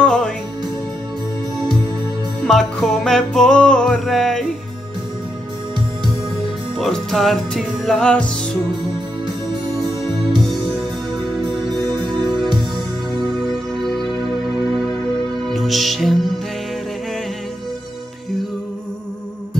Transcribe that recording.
Ma come vorrei portarti lassù. Non scendere più.